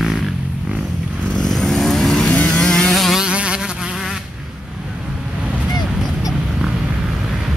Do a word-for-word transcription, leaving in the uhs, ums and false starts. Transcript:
(no speech)